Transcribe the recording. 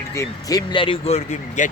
Kimleri gördüm.